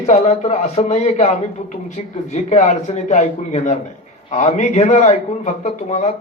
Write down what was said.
आला तर असं नाहीये की आम्ही तुमची जी काही अडचण आहे ते ऐकून घेणार नाही. आम्ही घेणार ऐकून, फक्त तुम्हाला.